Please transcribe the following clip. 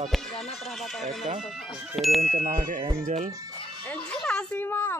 जानत रहबा तो। हीरोइन का नाम है एंजल। एंजल आसीमा।